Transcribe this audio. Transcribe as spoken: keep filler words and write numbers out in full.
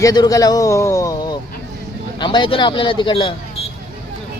विजयदुर्गाला. हो हो हो हो आंबा येतो ना आपल्याला तिकडनं.